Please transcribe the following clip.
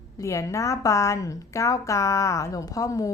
เหรียญหน้าบันเก้ากา หลวงพ่อมู